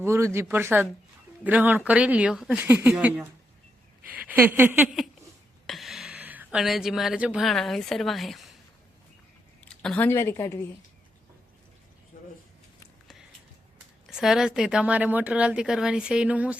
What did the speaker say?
ગુરુજી પ્રસાદ ગ્રહણ કરી લ્યો. અને હજી મારે જો ભાણા વિસરવા હે અને હંજવારી કાઢવી હે. સરસ. તે તમારે મોટર હાલતી કરવાની છે એનું શું?